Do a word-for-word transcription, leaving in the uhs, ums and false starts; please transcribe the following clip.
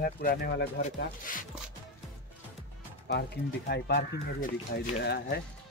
है पुराने वाला घर का पार्किंग दिखाई, पार्किंग एरिया दिखाई दे रहा है।